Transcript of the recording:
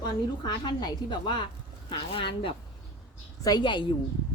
ตอนนี้ลูกค้าท่านไหนที่แบบว่าหางานแบบ ไซส์ใหญ่อยู่